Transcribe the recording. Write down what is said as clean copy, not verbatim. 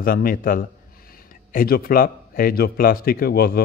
than metal. Age of Plastic was